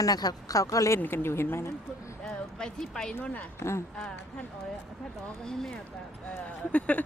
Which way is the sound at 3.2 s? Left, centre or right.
Left.